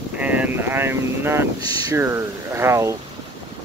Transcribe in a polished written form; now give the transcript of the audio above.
And I'm not sure how